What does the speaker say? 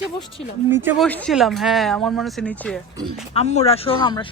নিচে বসছিলাম, হ্যাঁ আমার মনে হচ্ছে নিচে। আম্মুরা সহ আমরা।